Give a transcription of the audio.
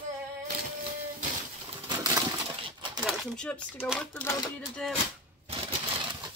Got some chips to go with the Velveeta dip.